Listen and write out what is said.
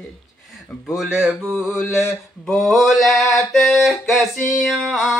बुलबुल बोलै ते कसियां।